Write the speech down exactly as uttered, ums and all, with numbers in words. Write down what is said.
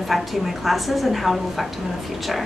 Affecting my classes and how it will affect them in the future.